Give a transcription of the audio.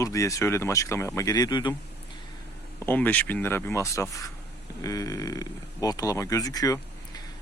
Diye söyledim, açıklama yapma gereği duydum. 15 bin lira bir masraf ortalama gözüküyor.